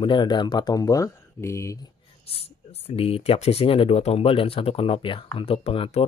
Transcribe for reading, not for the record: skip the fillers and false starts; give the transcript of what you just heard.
Kemudian ada 4 tombol di tiap sisinya ada 2 tombol dan 1 knob ya untuk pengatur.